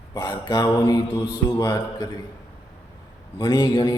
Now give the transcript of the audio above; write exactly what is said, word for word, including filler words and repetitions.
પારકાઓની તો શું વાત કરવી? ભણી ગણી.